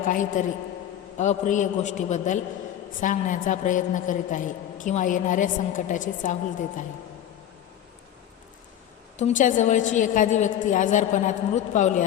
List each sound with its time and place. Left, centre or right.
0.0 s a woman's voice: left
9.1 s a woman's voice: left